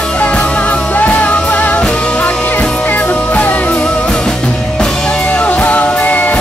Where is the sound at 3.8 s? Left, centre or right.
Centre.